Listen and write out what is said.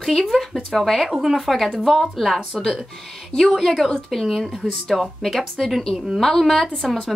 Priv med 2V och hon har frågat: vart läser du? Jo, jag går utbildningen hos då Makeupstudion i Malmö tillsammans med